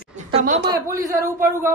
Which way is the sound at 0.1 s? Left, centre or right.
Right.